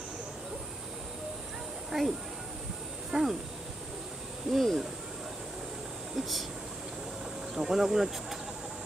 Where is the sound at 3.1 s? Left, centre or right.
Centre.